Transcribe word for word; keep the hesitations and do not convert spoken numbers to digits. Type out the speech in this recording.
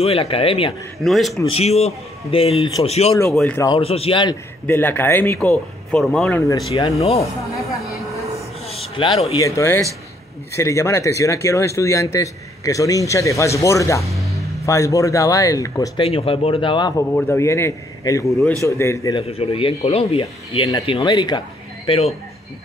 De la academia, no es exclusivo del sociólogo, del trabajador social, del académico formado en la universidad, no. Son herramientas. Claro, y entonces se le llama la atención aquí a los estudiantes que son hinchas de Faz Borda. Faz Borda va, el costeño, Faz Borda va, Faz Borda viene, el gurú de, de, de la sociología en Colombia y en Latinoamérica. Pero